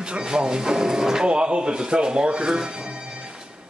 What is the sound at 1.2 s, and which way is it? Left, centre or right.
Speech, right.